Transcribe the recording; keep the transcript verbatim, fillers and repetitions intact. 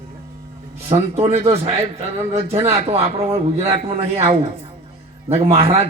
સંતોની તો સાહેબ ચરણ રજ છે ને, આ તો આપણો ગુજરાતમાં નહીં આવું, નકર મહારાજ.